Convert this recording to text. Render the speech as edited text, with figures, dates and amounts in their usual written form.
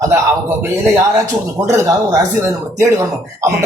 அந்த அவங்க இல்லை யாராச்சும் ஒருத்தர் கொன்றதுக்காக ஒரு அரசியல் நம்ம தேடி வரணும். அவன்.